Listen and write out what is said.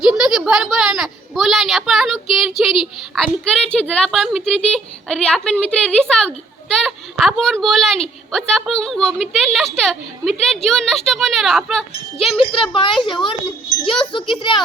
जिंदगी भर बोलाना, बोलानी। आपण हानू केर छेनी आणि करेर छे। जर आपण मित्रेती, आपण मित्रे रिस आवगी तर आपण बोलानी, पछ आपण मित्र नष्ट, मित्र जीवन नष्ट कोनी रो। आपण जे मित्र बनायचे ओर जीवन सुखीच रे।